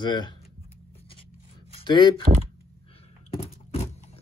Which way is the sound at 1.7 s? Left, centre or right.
Centre.